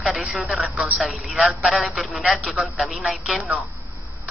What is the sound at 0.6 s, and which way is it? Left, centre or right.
Speech, right.